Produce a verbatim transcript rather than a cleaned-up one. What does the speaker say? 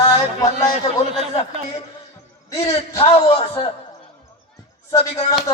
पल्ला याच्या गोलंदाजीचा निर्धाव असं समीकरण.